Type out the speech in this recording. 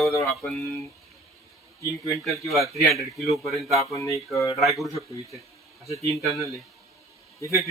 जवळजवळ आपण 3 क्विंटल किंवा 300 किलोपर्यंत आपण एक ड्राय करू शकतो इथे. असे तीन टनल आहे. इफेक्टिव्ह.